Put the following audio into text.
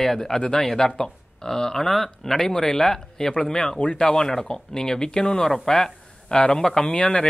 அதுதான் யதார்த்தம். ஆனால் நடைமுறையில் எப்பொழுதுமே உல்டாவாக நடக்கும். நீங்கள் விற்கணும்னு வரப்ப ரொம்ப கம்மியான